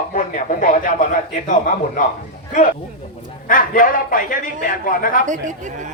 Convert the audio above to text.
บนเนี่ยผมบอกอาจารย์บอลว่า7ก็ออกมาบนเนาะคือ อ่ะเดี๋ยวเราปล่อยแค่วิ่ง8ก่อนนะครับ